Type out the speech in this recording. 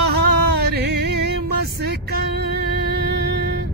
बहारे मस्कन।